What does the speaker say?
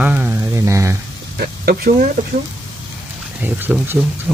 Đây nè. Úp xuống á, úp xuống. Đây, úp xuống xuống.